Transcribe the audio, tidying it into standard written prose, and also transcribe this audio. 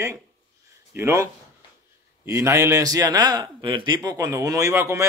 You know? Y nadie le decía nada. Pero el tipo, cuando uno iba a comer